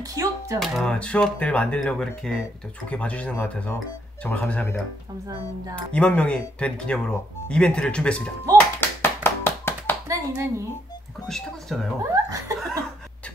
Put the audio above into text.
귀엽잖아요. 추억들 만들려고 이렇게 또 좋게 봐주시는 것 같아서 정말 감사합니다. 감사합니다. 2만 명이 된 기념으로 이벤트를 준비했습니다. 뭐? 何何? 그렇게 시켜봤잖아요.